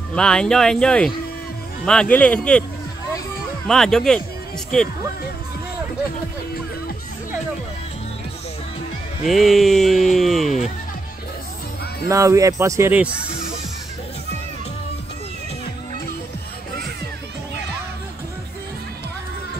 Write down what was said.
Ma, enjoy, enjoy. Ma, gilik sikit. Ma, joget sikit. Yeay. Now we at Pasir Ris.